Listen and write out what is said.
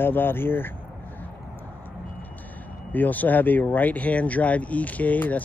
Have out here. We also have a right-hand drive EK. That's